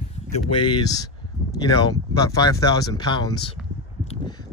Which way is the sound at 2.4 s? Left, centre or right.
Centre.